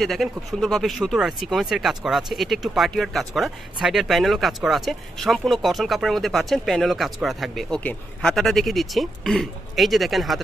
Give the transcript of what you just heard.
দেখেন খুব সুন্দরভাবে সুতোর আর সিকোয়েন্সের কাজ করা আছে। এটা একটু পার্টিওয়ার কাজ করা, সাইডের প্যানেলও কাজ করা আছে, সম্পূর্ণ কটন কাপড়ের মধ্যে পাচ্ছেন, প্যানেলও কাজ করা থাকবে। ওকে, হাতাটা দেখিয়ে দিচ্ছি। এই যে দেখেন হাতা।